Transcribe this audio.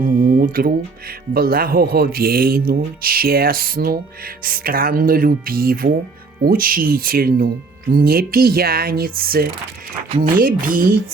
Мудру, благоговейну, честну, страннолюбиву, учительну, не пиянице, не.